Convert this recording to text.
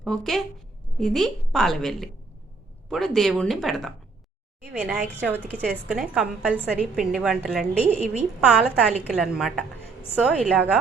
Okay, ఇది పాలవెల్లి. ఇప్పుడు దేవుణ్ణి పెడదాం. వినాయక చవితికి చేసుకునే కంపల్సరీ పిండి వంటలండి ఇవి, పాల తాలికలు అనమాట. సో ఇలాగా.